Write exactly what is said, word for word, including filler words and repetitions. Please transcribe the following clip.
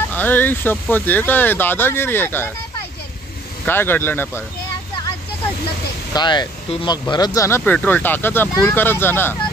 अरे शपथ, हे काय दादागिरी आहे काय? नाही पाहिजे. काय घडलं नाही पाहिजे? हे असं आज जे घडलं ते. काय तू मग भरत जा ना पेट्रोल, टाकत जा, फुल करत जा ना.